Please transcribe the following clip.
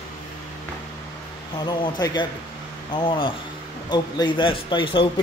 I don't want to take that. I want to leave that space open.